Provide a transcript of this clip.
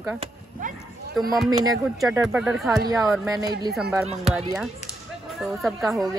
का। तो मम्मी ने कुछ चटर पटर खा लिया और मैंने इडली सांभर मंगवा दिया, तो सबका हो गया।